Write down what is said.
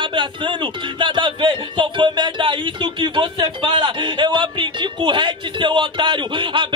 Abraçando, nada a ver, só foi merda isso que você fala. Eu aprendi com o Red, seu otário.